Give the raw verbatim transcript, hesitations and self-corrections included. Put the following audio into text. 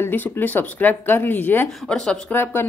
जल्दी से please subscribe कर लीजिए। और सब्सक्राइब करने।